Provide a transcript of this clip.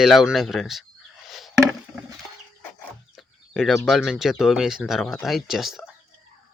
ఇలా ఉన్నాయి ఫ్రెండ్స్. ఈ డబ్బాలు మంచిగా తోమేసిన తర్వాత ఇచ్చేస్తా.